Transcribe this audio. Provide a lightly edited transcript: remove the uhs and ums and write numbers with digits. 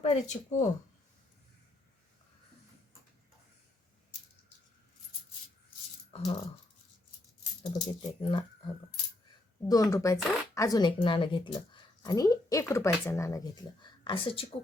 अरे चिकू. हां, हे बघ, इथे एक ना, हे बघ, 2 रुपयाचं अजून एक नाणं घेतलं आणि 1 रुपयाचं नाणं घेतलं. असं चिकू.